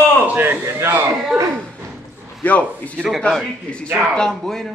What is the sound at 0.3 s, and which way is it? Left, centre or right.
Speech, right.